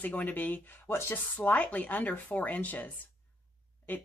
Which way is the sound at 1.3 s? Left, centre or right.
Left.